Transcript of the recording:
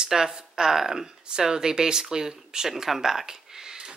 Stuff, so they basically shouldn't come back.